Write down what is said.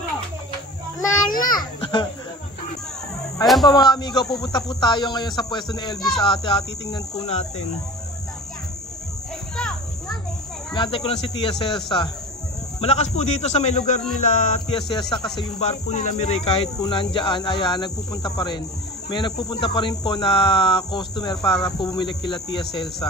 Mala. Ayan po mga amigo, pupunta po tayo ngayon sa pwesto ni Elvis ate. Titingnan po natin. Nantay ko lang si Tia Celsa. Malakas po dito sa may lugar nila Tia Celsa kasi yung bar po nila Mireille kahit po nandyan ay nagpupunta pa rin. May nagpupunta pa rin po na customer para po bumili kila Tia Celsa.